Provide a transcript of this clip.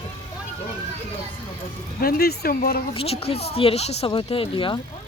Ben de istiyorum bu arabada. Küçük kız yarışı sabote ediyor.